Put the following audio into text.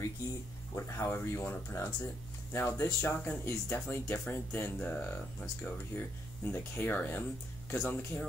However you want to pronounce it. Now this shotgun is definitely different than the, let's go over here, than the KRM, because on the